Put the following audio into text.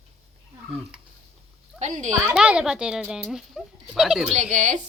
ಬಂದೆ. ದಾದ ಪಾತಿರೋಡೇನು? ಬಾತೇರು. ಗೈಸ್.